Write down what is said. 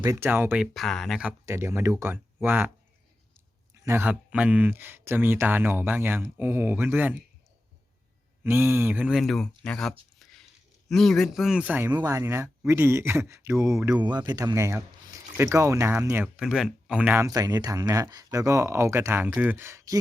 เพชรจะเอาไปผ่านะครับ แต่เดี๋ยวมาดูก่อนว่า นะครับ มันจะมีตาหน่อบ้างยัง โอ้โหเพื่อนๆ นี่เพื่อนๆดูนะครับ นี่เพชรเพิ่งใส่เมื่อวานนี้นะวิธี ดูว่าเพชรทำไงครับเพชรก็เอาน้ำเนี่ยเพื่อนๆเอาน้ำใส่ในถังนะแล้วก็เอากระถางคือขี้